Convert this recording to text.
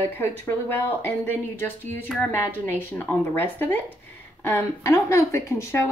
coats really well, and then you just use your imagination on the rest of it. I don't know if it can show